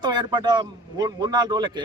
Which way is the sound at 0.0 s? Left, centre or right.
Centre.